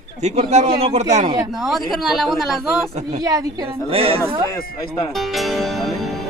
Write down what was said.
¿Sí cortaron o no cortaron? No, dijeron a la 1, a las 2. Y ya dijeron A las 3, ahí está. ¿Sale?